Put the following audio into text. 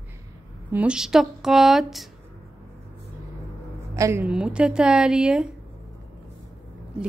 مشتقات المتتالية.